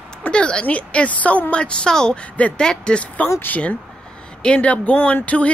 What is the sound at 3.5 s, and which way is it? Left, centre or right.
Speech, left.